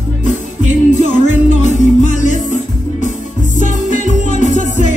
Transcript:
Enduring all the malice. Some men want to say.